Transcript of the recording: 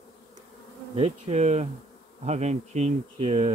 Deci avem 5